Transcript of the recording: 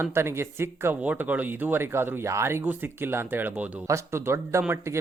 ಅಂತನಿಗೆ ಸಿಕ್ಕ ಓಟ್ಗಳು ಇದುವರೆಗಾದ್ರೂ ಯಾರಿಗೂ ಸಿಕ್ಕಿಲ್ಲ ಅಂತ ಹೇಳ್ಬೋದು. ಅಷ್ಟು ದೊಡ್ಡ ಮಟ್ಟಿಗೆ.